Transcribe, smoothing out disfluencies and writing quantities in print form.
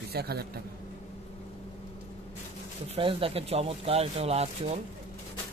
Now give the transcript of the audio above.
Piece 1000 টাকা। তো friends দেখেন চমৎকার, এটা হলো আঁচল।